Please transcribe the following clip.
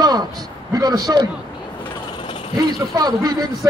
Psalms. We're going to show you. He's the Father. We didn't say.